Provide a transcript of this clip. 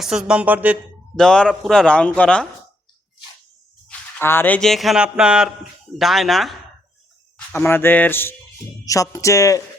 Bumper দিয়ে দেওয়ার পুরো রাউন্ড করা। আর এই যে এখানে আপনার ডায়না, আমাদের সবচেয়ে।